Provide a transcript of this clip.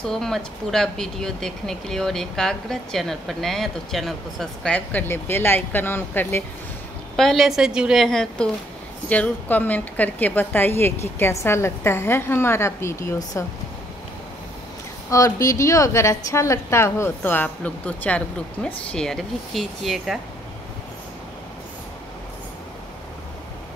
So much पूरा video देखने के लिए। और एकाग्र चैनल पर नए हैं तो चैनल को सब्सक्राइब कर ले, bell icon on कर ले। पहले से जुड़े हैं तो ज़रूर कमेंट करके बताइए कि कैसा लगता है हमारा वीडियो सब। और वीडियो अगर अच्छा लगता हो तो आप लोग 2-4 ग्रुप में शेयर भी कीजिएगा।